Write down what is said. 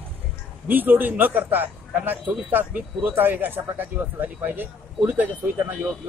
वीज लोडिंग न करता त्यांना 24 तास वीज पुरवठा येईल अशा प्रकारची व्यवस्था झाली पाहिजे. ओलिताच्या सोयी त्यांना.